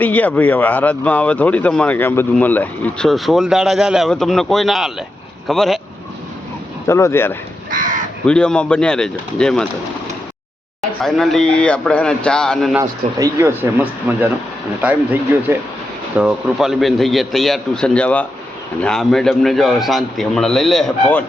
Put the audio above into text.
ગયા ભાઈ. હવે હરાજમાં હવે થોડી તમારે ક્યાં બધું મળે. 16 દાડા ચાલે, હવે તમને કોઈ ના હાલે, ખબર હે? ચલો ત્યારે વિડીયોમાં બન્યા રહેજો. જય માતાજી. ફાઇનલી આપણે હેને ચા અને નાસ્તો થઈ ગયો છે મસ્ત મજાનો, અને ટાઈમ થઈ ગયો છે, તો કૃપાલીબેન થઈ ગયા તૈયાર ટ્યુશન જવા. અને આ મેડમને જો હવે શાંતિ, હમણાં લઈ લે ફોન.